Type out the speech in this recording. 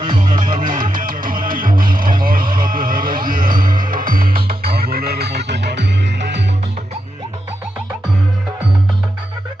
দেখালি, আমার সাথে হেরে গিয়ে পাগলের মতো বাড়ি ফিরলি।